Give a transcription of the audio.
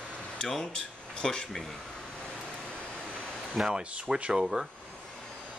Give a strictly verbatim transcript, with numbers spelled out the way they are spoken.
Don't push me. Now I switch over.